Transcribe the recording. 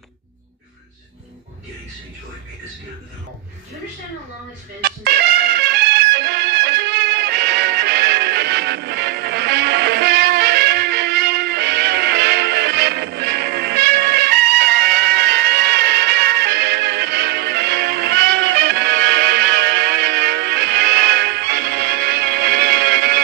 Do you understand how long it's been since?